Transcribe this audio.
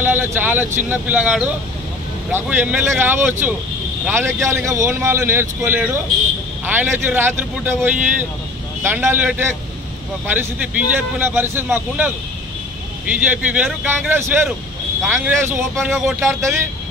చాలా చిన్న పిల్లగాడు రఘు ఎమ్మెల్యే కావచ్చు, రాజకీయాలు ఇంకా ఓన్మాలు నేర్చుకోలేడు. ఆయనైతే రాత్రిపూట పోయి దండాలు పెట్టే పరిస్థితి బీజేపీ ఉన్న పరిస్థితి మాకు ఉండదు. బీజేపీ వేరు, కాంగ్రెస్ వేరు. కాంగ్రెస్ ఓపెన్గా కొట్లాడుతుంది.